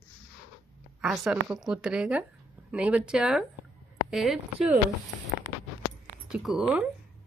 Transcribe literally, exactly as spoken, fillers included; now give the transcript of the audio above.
आसन को कुतरेगा नहीं बच्चा। ए बच्चू चुकू।